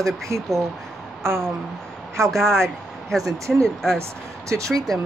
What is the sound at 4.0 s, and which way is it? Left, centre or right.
Speech, right.